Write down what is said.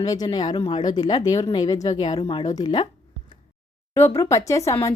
ವೆಜ್ಜನ್ನು ಯಾರೂ ಮಾಡೋದಿಲ್ಲ, ದೇವ್ರಿಗೆ ನೈವೇದ್ಯವಾಗಿ ಯಾರೂ ಮಾಡೋದಿಲ್ಲ. ಕೆಲವೊಬ್ಬರು ಪಚ್ಚೆ ಸಾಮಾನು.